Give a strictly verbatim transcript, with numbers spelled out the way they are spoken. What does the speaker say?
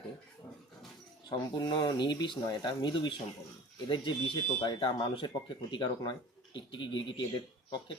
সম্পূর্ণ নির্বিষ নয়, এটা মৃদু বিষ সম্পন্ন। এদের যে বিষের প্রকার, এটা মানুষের পক্ষে ক্ষতিকারক নয়। টিকটিকি, গিরগিটি এদের পক্ষে।